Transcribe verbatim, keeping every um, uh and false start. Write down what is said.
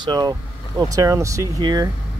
So a little tear on the seat here.